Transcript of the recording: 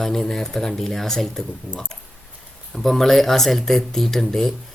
നേരത്തെ കണ്ടില്ലേ, ആ സ്ഥലത്തേക്ക് പോവാം. അപ്പോൾ നമ്മൾ ആ സ്ഥലത്ത് എത്തിയിട്ടുണ്ട്.